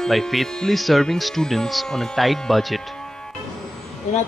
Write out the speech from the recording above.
by faithfully serving students on a tight budget.